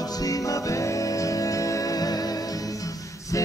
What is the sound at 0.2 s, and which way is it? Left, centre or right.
Music, left.